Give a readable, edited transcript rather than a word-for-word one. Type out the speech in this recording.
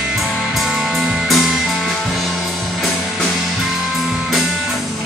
(no speech)